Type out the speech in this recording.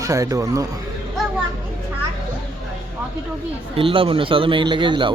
ആയിട്ട് വന്നു. ഇല്ല മുന്നൂസ്, അത് മെയിൻ ലഗേജിലാണ്.